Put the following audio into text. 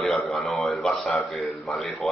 Liga que ganó el Barça, que el Madrid jugaba.